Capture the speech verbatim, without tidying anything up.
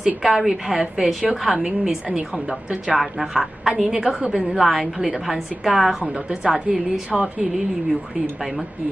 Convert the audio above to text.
Cica Repair Facial Calming Mist อันนี้ของ ด็อกเตอร์ Jart นะคะ อันนี้เนี่ยก็คือเป็นไลน์ผลิตภัณฑ์ Cica ของ ด็อกเตอร์ Jart ที่ลิลลี่ชอบที่ลิลลี่รีวิวครีมไปเมื่อกี้